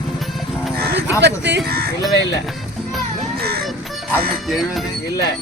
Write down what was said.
110. இல்லவே இல்ல. 670. இல்ல.